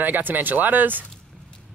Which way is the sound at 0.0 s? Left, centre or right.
Right.